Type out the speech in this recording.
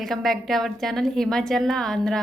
Welcome back to our channel Himachal Andhra.